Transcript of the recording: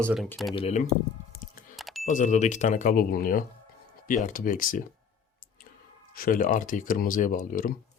Buzzer'ınkine gelelim. Buzzer'da da iki tane kablo bulunuyor. Bir artı bir eksi. Şöyle artıyı kırmızıya bağlıyorum.